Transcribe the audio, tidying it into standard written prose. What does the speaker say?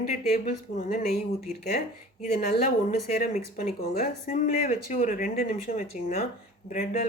2 table spoon வந்து நெய் ஊற்றிருக்கேன். இது நல்லா ஒன்று சேர மிக்ஸ் பண்ணிக்கோங்க. சிம்லேயே வச்சு ஒரு 2 நிமிஷம் வச்சிங்கன்னா ப்ரெட்.